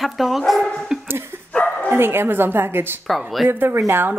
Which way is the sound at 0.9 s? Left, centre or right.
Centre.